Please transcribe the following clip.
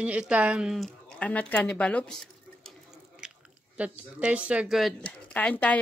Ito, I'm not cannibal. Oops. That tastes so good. Kain tayo.